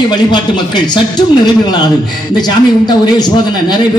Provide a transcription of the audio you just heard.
வழிபாட்டு மக்கள் சற்றும் நிறைவு கொள்ளாது. இந்த சாமி கும்பிட்டா ஒரே சோதனை. நிறைய பேர்.